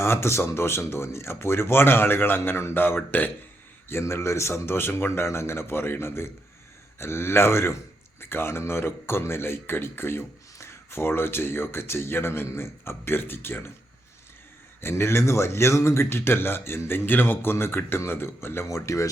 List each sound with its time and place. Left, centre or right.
0.0 s speech: left
14.8 s speech: left